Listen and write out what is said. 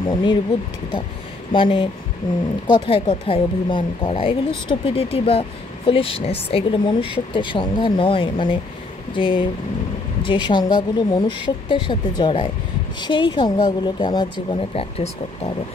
নির্বুদ্ধিতা মানে কথায় কথায় অভিমান করা, এগুলো স্টুপিডিটি বা ফুলিশনেস, এগুলো মনুষ্যত্বের সংজ্ঞা নয়। মানে যে যে সংজ্ঞাগুলো মনুষ্যত্বের সাথে জড়ায় সেই সংজ্ঞাগুলোকে আমার জীবনে প্র্যাকটিস করতে হবে।